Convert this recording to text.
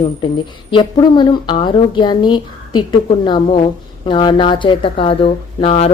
ఉంటుంది. ఎప్పుడు మనం ఆరోగ్యాన్ని తిట్టుకున్నామో, నా చేత కాదు, నా